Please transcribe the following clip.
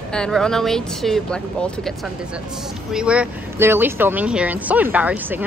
And we're on our way to Blackball to get some desserts. We were literally filming here and so embarrassing.